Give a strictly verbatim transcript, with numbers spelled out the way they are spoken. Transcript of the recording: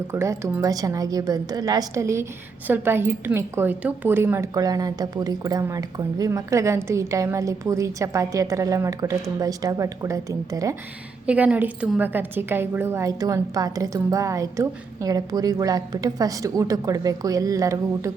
ಕೂಡ ತುಂಬ ಚೆನ್ನಾಗಿ ಬಂತು. ಲಾಸ್ಟಲ್ಲಿ ಸ್ವಲ್ಪ ಹಿಟ್ಟು ಮಿಕ್ಕೋಯ್ತು, ಪೂರಿ ಮಾಡ್ಕೊಳ್ಳೋಣ ಅಂತ ಪೂರಿ ಕೂಡ ಮಾಡ್ಕೊಂಡ್ವಿ. ಮಕ್ಳಿಗಂತೂ ಈ ಟೈಮಲ್ಲಿ ಪೂರಿ, ಚಪಾತಿ ಆ ಥರ ಎಲ್ಲ ಮಾಡಿಕೊಟ್ರೆ ತುಂಬ ಇಷ್ಟಪಟ್ಟು ಕೂಡ ತಿಂತಾರೆ. ಈಗ ನೋಡಿ, ತುಂಬ ಕರ್ಜಿಕಾಯಿಗಳು ಆಯಿತು, ಒಂದು ಪಾತ್ರೆ ತುಂಬ ಆಯಿತು. ಈ ಕಡೆ ಪೂರಿಗಳು ಹಾಕ್ಬಿಟ್ಟು ಫಸ್ಟ್ ಊಟಕ್ಕೆ ಕೊಡಬೇಕು, ಎಲ್ಲರಿಗೂ ಊಟಕ್ಕೆ.